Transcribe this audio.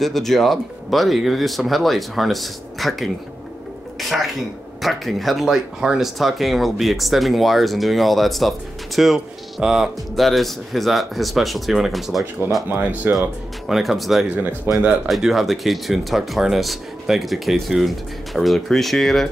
Did the job. Buddy, you're gonna do some headlights harness tucking. Tucking. Headlight harness tucking. We'll be extending wires and doing all that stuff too. That is his specialty when it comes to electrical, not mine. So when it comes to that, he's gonna explain that. I do have the K-Tuned tucked harness. Thank you to K-Tuned. I really appreciate it.